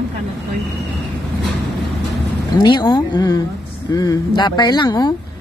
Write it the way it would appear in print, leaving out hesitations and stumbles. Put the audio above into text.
Ni oh. Dapay lang oh.